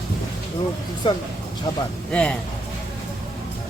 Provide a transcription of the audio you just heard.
이거 국산 자반. 예.